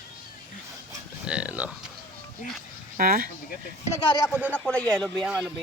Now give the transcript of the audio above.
Ayan o. Ha? Nagari ako doon na kulay yellow, be, ang ano, be.